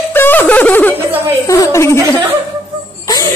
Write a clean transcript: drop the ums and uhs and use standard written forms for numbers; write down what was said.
Itu. Ini sama itu.